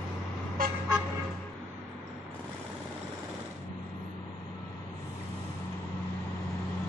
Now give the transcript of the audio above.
(no speech)